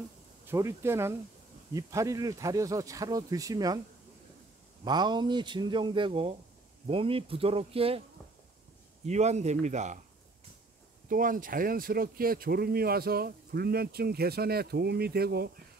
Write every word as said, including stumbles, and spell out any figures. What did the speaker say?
졸일 때는 이파리를 달여서 차로 드시면 마음이 진정되고 몸이 부드럽게 이완됩니다. 또한 자연스럽게 졸음이 와서 불면증 개선에 도움이 되고.